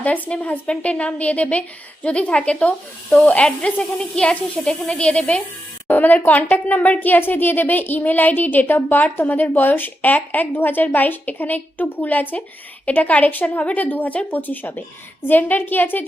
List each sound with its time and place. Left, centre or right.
0.0 s speech: left
5.9 s speech: left